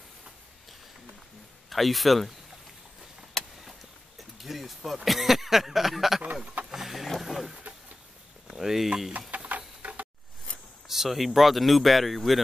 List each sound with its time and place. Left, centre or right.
1.7 s speech: centre
3.4 s vehicle: centre
4.2 s speech: centre
6.7 s music: centre
7.2 s vehicle: centre
8.5 s speech: centre
9.3 s a sound: right
10.9 s speech: centre